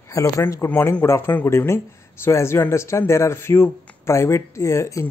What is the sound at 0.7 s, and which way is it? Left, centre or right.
Speech, left.